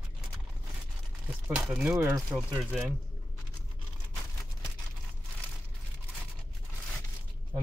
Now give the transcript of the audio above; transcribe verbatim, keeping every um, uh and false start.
Just put the new air filters in.